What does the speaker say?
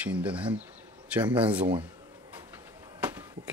درهم، ثمن زوين.